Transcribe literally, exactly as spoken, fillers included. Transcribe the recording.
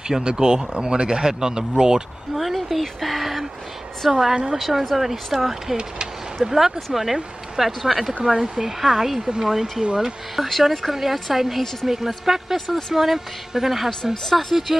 On the go, and we're gonna get heading on the road. Morning, V fam. So I know Sean's already started the vlog this morning, but I just wanted to come on and say hi and good morning to you all. Oh, Sean is currently outside and he's just making us breakfast. So this morning we're gonna have some sausages.